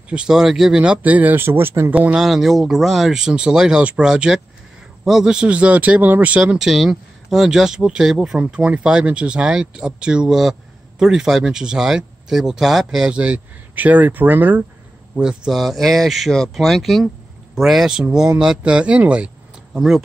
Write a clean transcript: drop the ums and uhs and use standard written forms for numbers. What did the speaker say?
Just thought I'd give you an update as to what's been going on in the old garage since the Lighthouse project. Well, this is table number 17, an adjustable table from 25 inches high up to 35 inches high. Tabletop has a cherry perimeter with ash planking, brass and walnut inlay. I'm real